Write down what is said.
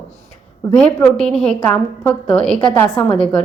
Whey protein हे काम फक्त एका तासामध्ये करतं.